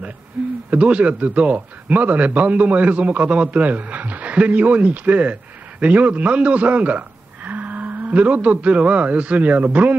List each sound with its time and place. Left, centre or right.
0.7 s a man's voice: right